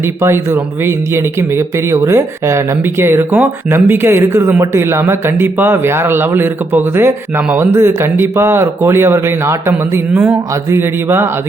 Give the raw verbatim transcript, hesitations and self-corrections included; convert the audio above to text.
கண்டிப்பாக இது ரொம்பவே இந்திய அணிக்கு மிகப்பெரிய ஒரு நம்பிக்கையாக இருக்கும். நம்பிக்கை இருக்கிறது மட்டும் இல்லாமல் கண்டிப்பாக வேற லெவல் இருக்க போகுது. நம்ம வந்து கண்டிப்பாக கோலி அவர்களின் ஆட்டம் வந்து இன்னும் அதிகடிவாக.